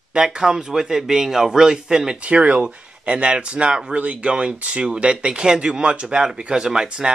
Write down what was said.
That comes with it being a really thin material and that it's not really going to, that they can't do much about it because it might snap.